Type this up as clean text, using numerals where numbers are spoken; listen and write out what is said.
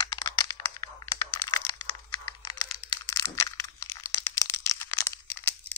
(no speech)